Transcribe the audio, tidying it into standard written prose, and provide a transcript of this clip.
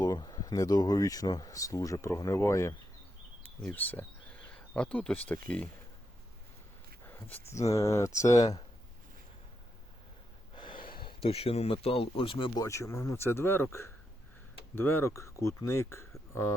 Недовговічно служить, прогниває і все. А тут ось такий. Це товщину металу, ось ми бачимо. Ну, це дверок, кутник. А